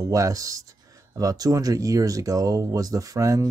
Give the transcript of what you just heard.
West about 200 years ago, was the friend